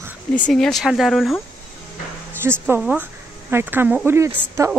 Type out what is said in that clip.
Les signals شحال داروا لهم؟ Juste pour voir. غيتقاموا au lieu de 6.